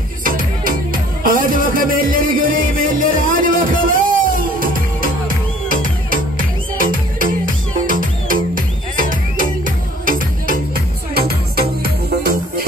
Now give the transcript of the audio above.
Hadi bakalım elleri göreyim, elleri, hadi bakalım.